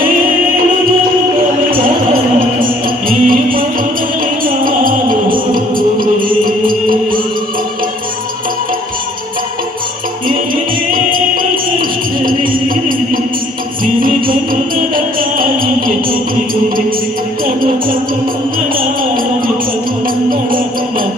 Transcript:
ಏಳು ಜನ್ಮವೇ ಬರಲಿ, ಈ ಮಣ್ಣಲ್ಲಿ ನಾನು ಹುಟ್ಟುವೆ. ಏನೇನು ಕಷ್ಟವೇ ಇರಲಿ, ಸಿರಿಗನ್ನಡ ತಾಯಿಗೆ ದುಡಿಯುವೆ. ತನು ಕನ್ನಡ, ನುಡಿ ಕನ್ನಡ.